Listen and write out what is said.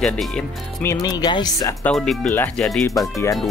Jadiin mini guys, atau dibelah jadi bagian.